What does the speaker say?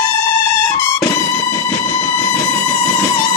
(no speech)